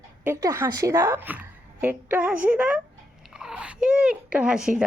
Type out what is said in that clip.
একটু হাসি দাও, একটু হাসি দাও, একটু হাসি দাও।